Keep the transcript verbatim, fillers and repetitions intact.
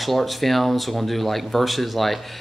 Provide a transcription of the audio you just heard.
Arts films. We're gonna do like versus like.